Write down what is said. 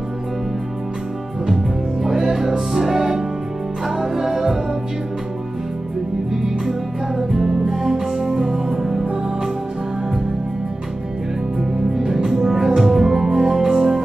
When I said I loved you, baby, you gotta know. That's for a long time. Baby, you gotta know.